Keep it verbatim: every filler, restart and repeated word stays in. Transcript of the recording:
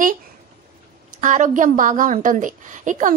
ఆరోగ్యం బాగా ఉంటుంది. ఇక.